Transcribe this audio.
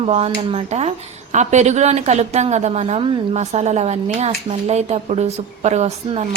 బాగుందనమాట. ఆ పెరుగులోని కలుపుతాం కదా మనం మసాలాలు అవన్నీ, ఆ స్మెల్ అయితే అప్పుడు సూపర్గా వస్తుంది.